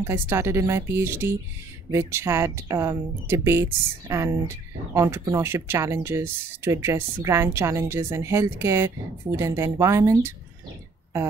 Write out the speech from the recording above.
I started in my PhD, which had debates and entrepreneurship challenges to address grand challenges in healthcare, food and the environment.